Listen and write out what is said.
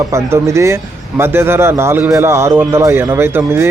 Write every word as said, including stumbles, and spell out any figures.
పంతొమ్మిది, మధ్య ధర నాలుగు వేల ఆరు వందల ఎనభై తొమ్మిది.